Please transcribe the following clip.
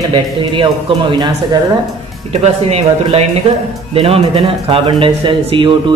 Bacteria ඔක්කොම විනාශ කරලා ඊට පස්සේ මේ වතුර ලයින් එක දෙනවා මෙතන carbon dioxide CO2.